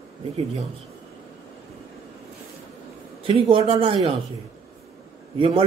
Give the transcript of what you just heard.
देखिए ध्यान से, 3 को हटाना है यहाँ से, ये।